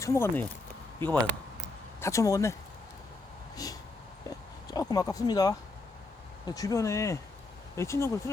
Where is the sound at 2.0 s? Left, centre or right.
Centre.